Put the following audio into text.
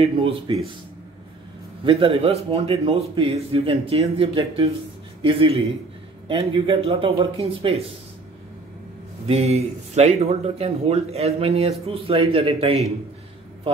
Nosepiece. With the reverse mounted nosepiece, you can change the objectives easily and you get a lot of working space. The slide holder can hold as many as two slides at a time.